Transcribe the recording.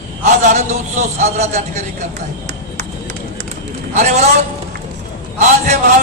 आज आनंद उत्सव साजरा त्या ठिकाणी करतायत. आणि म्हणून आज हे.